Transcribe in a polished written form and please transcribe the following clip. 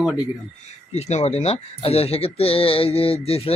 গ্রাম। কৃষ্ণবাটি না? আচ্ছা, সেক্ষেত্রে এই যে ছেলে।